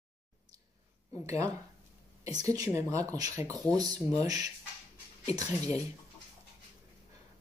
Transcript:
Mon cœur, est-ce que tu m'aimeras quand je serai grosse, moche et très vieille?